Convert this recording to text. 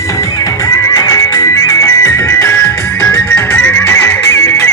(no speech)